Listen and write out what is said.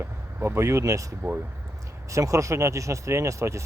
Обоюдно и с любовью. Всем хорошего дня, отличного настроения, оставайтесь.